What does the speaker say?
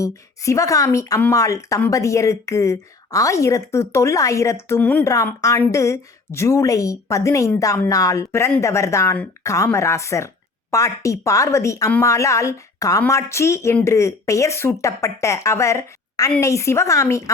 சிவகாமி அம்மாள் தம்பதியருக்கு 1903ஆம் ஆண்டு ஜூலை 15ஆம் நாள் பிறந்தவர்தான் காமராசர். பாட்டி பார்வதி அம்மாளால் காமாட்சி என்று பெயர் சூட்டப்பட்ட அவர் அன்னை சிவகாமி.